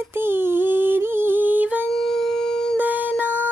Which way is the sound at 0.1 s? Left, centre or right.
Right.